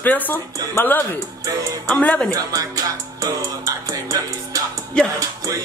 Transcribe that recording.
Spencer. I love it. I'm loving it. Yeah.